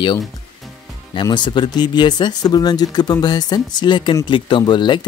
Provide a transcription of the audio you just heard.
Namun seperti biasa, sebelum lanjut ke pembahasan, silahkan klik tombol like.